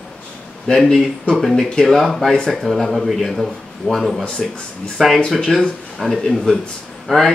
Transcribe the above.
Then the perpendicular bisector will have a gradient of 1 over 6. The sign switches and it inverts. Alright,